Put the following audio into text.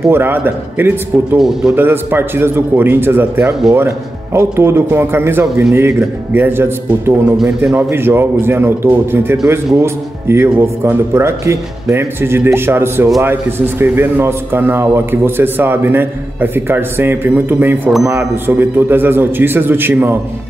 Temporada, ele disputou todas as partidas do Corinthians até agora. Ao todo, com a camisa alvinegra, Guedes já disputou 99 jogos e anotou 32 gols. E eu vou ficando por aqui. Lembre-se de deixar o seu like e se inscrever no nosso canal, aqui você sabe, né? Vai ficar sempre muito bem informado sobre todas as notícias do Timão.